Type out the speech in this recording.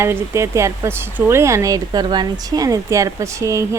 આવી રીતે ત્યાર પછી ચોળી અને એડ કરવાની છે. અને ત્યાર પછી અહીંયા.